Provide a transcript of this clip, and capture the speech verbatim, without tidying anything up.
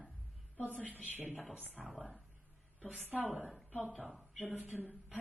Po coś te święta powstały. Powstały po to, żeby w tym